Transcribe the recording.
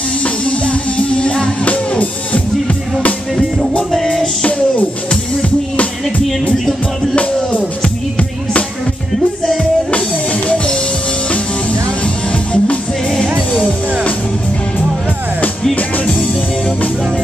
Little woman show, Mirror Queen, Mannequin, rhythm of love, sweet dreams, Saccharine, Lucy, Lucy, Lucy. You gotta see the little.